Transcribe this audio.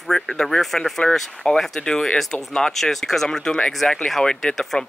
The rear fender flares, all I have to do is those notches, because I'm gonna do them exactly how I did the front.